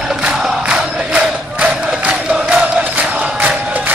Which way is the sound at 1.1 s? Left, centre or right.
Right.